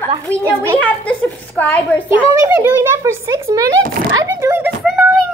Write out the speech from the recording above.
We know we have the subscribers. You've only been doing that for 6 minutes? I've been doing this for 9